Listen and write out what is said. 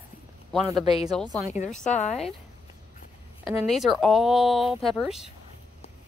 One of the basils on either side. And then these are all peppers.